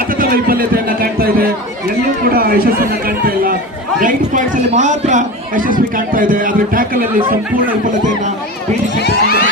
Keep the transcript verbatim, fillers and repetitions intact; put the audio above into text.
ಸತತ ವೈಫಲ್ಯತೆಯನ್ನ ಕಾಣ್ತಾ ಇದೆ. ಎಲ್ಲೂ ಕೂಡ ಯಶಸ್ಸನ್ನ ಕಾಣ್ತಾ ಇಲ್ಲ. ರೈಡ್ ಪಾಯಿಂಟ್ಸ್ ಅಲ್ಲಿ ಮಾತ್ರ ಯಶಸ್ವಿ ಕಾಣ್ತಾ ಇದೆ. ಆದ್ರೆ ಟ್ಯಾಕಲ್ ಅಲ್ಲಿ ಸಂಪೂರ್ಣ ವಿಫಲತೆಯನ್ನ ಬಿಜಿ ಸೆಂಟರ್.